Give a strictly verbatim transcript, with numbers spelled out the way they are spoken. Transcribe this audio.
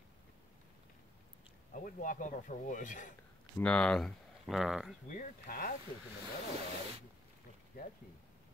I wouldn't walk over for wood. No, no. These weird passes in the middle, though. They just look sketchy.